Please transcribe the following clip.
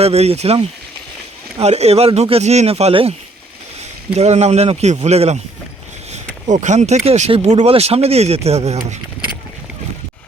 বেরিয়েছিলাম, আর এবার ঢুকেছি নেপালে, জায়গাটার নাম যেন কি ভুলে গেলাম। ওখান থেকে সেই বুটবলের সামনে দিয়ে যেতে হবে আবার।